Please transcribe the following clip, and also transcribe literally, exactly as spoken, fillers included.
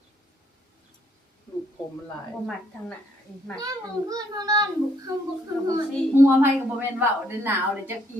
ลูกผมมันหลาย บ่มัดทางหน้าอีกมัด แม่มึงขึ้นเขานอนบุกข้างบุกข้างนอน หัวไผก็บ่แม่นเว้าได้หนาวเลยจักอี